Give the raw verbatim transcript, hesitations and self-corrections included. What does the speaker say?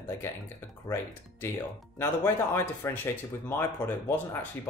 They're getting a great deal. Now, the way that I differentiated with my product wasn't actually